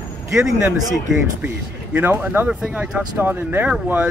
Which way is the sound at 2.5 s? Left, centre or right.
Centre.